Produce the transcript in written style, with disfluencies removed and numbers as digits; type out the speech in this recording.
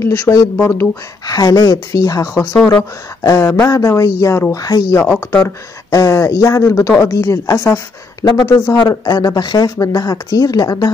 لشوية برضو حالات فيها خسارة معنوية روحية أكتر. يعني البطاقة دي للأسف لما تظهر أنا بخاف منها كتير، لأنها.